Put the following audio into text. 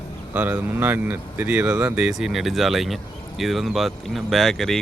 அது முன்னாடி தெரிகிறது தான் தேசிய நெடுஞ்சாலைங்க. இது வந்து பார்த்திங்கன்னா பேக்கரி,